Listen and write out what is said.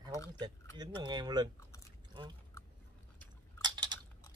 Hai bóng chịch dính vào ngang lưng.